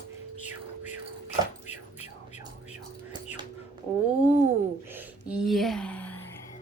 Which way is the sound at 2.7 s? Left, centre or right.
Centre.